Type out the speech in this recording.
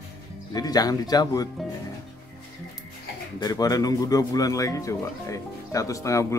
Jadi jangan dicabut ya. Daripada nunggu 2 bulan lagi coba, 1,5 bulan.